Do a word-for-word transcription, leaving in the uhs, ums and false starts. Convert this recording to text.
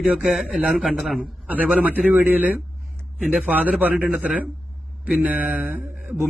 Video ഒക്കെ എല്ലാവരും കണ്ടതാണ്. അതേപോലെ മറ്റൊരു വീഡിയോയില് എന്റെ ഫാദർ പറഞ്ഞിട്ടുണ്ട് അത്ര, പിന്നെ.